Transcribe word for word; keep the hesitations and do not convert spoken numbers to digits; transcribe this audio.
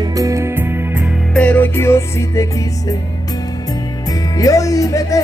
Pero yo sí te quise y hoy me